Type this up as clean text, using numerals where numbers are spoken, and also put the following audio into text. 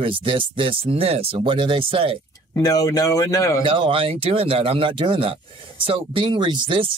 Is this, this, and this. And what do they say? No, no, and no. No, I ain't doing that. I'm not doing that. So being resistant.